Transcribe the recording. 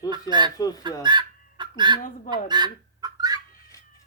Sus ya, sus ya. Nasıl bağırıyor?